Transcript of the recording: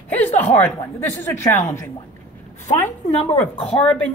Here's the hard one. This is a challenging one. Find the number of carbon